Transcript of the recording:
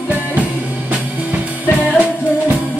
Day.